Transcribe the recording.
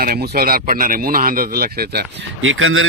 आहे, मुसळधार पडणार आहे, म्हणून हा अंदाज लक्षात एकंदरीत.